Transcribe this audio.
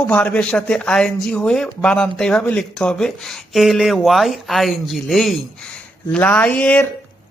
ভার্বের সাথে আইএনজি হয়ে বানানটা এভাবে লিখতে হবে, LAYING, laying. লাইয়ের।